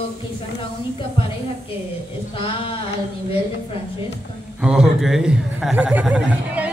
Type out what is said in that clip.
Quizás la única pareja que está al nivel de Francesca. Ok.